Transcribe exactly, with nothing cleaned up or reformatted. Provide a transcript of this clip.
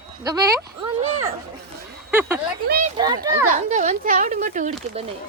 ગમે? આમ તો વંશે આવડું મોટું હુડકી બને.